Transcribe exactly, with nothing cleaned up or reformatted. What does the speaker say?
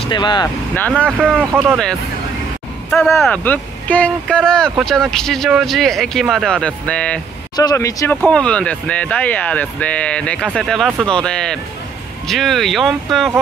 してはななふんほどです。ただ物件からこちらの吉祥寺駅まではですね、少々道も混む分ですね、ダイヤですね、寝かせてますのでじゅうよんぷんほ